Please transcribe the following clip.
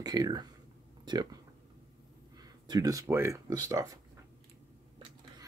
Indicator tip to display the stuff.